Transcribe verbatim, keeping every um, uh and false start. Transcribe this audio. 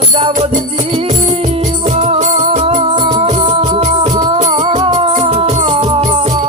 যাবৎ জীবন।